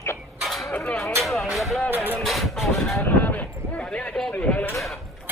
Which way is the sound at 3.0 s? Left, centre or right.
Left.